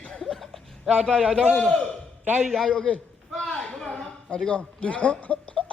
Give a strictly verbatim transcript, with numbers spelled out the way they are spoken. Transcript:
ရတာရတော့နော်ရရရ okay. Five. အာဒီကောင်ဒီကောင်။